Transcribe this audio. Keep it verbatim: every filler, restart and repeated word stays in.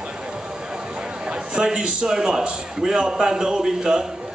Thank you so much. We are Banda Orbita.